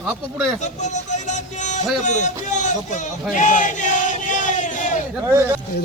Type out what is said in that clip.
आप पुढे भैया, पुढे.